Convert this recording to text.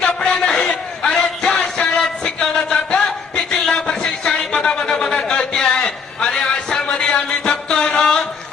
कपडे नाही. अरे, ज्या शाळेत शिकवलं जातं ती जिल्हा परिषद शाळेत बदा बदा बदा गळती आहे. अरे, अशामध्ये आम्ही जगतोय रोज.